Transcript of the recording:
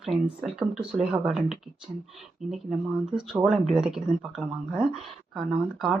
Friends, welcome to Sulekha garden to kitchen. இன்றைக்கி நம்ம வந்து சோளம் எப்படி விதைக்கிறதுன்னு பார்க்கலாம் வாங்க. நான் வந்து 1/4.